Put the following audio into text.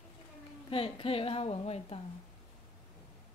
可以让它闻味道。